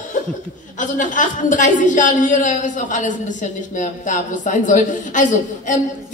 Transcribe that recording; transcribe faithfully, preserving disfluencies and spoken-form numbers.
Also nach achtunddreißig Jahren hier, da ist auch alles ein bisschen nicht mehr da, wo es sein soll. Also, ähm,